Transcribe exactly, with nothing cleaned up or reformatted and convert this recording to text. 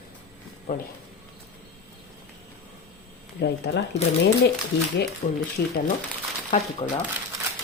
ನೋಡಿ, ಇದಾಯ್ತಲ್ಲ. ಇದರ ಮೇಲೆ ಹೀಗೆ ಒಂದು ಶೀಟನ್ನು ಹಾಕಿಕೊಳ್ಳುವ.